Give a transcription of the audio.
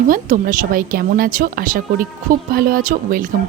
তোমরা সবাই কেমন আছো? আশা করি খুব ভালো আছো। Welcome.